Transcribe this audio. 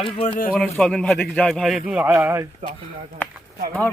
ওখানে চল দিন ভাই, দেখি যাই ভাই, একটু আয় আয় আয়, তাড়াতাড়ি আয় ভাই।